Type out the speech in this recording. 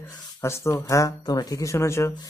আসতো। হ্যাঁ, তোমরা ঠিকই শুনেছ।